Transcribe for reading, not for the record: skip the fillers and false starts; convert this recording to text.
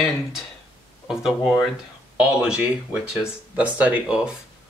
End of the word ology, which is the study of.